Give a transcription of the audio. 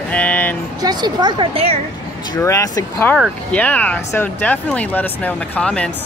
And Jurassic Park right there. Jurassic Park, yeah. So definitely let us know in the comments.